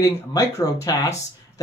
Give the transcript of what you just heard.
Micro tasks.